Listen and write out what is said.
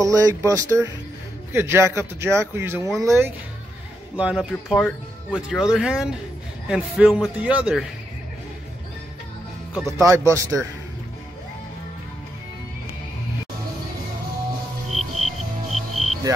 Leg buster. You can jack up the jack using one leg, line up your part with your other hand, and film with the other. It's called the Thighbuster. Yeah,